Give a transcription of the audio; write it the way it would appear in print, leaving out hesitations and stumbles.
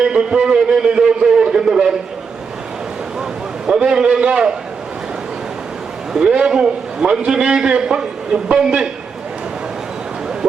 గుత్పేడు అని నిజాం సాగర్ కింద కానీ, అదేవిధంగా రేపు మంచినీటి ఇబ్బంది.